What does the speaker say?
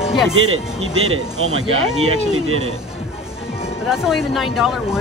Yes. He did it. He did it. Oh my God. He actually did it. But that's only the $9 one.